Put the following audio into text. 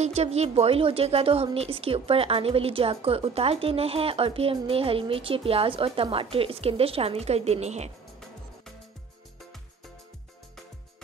जब ये बॉईल हो जाएगा तो हमने इसके ऊपर आने वाली झाग को उतार देना है और फिर हमने हरी मिर्च, प्याज और टमाटर इसके अंदर शामिल कर देने हैं।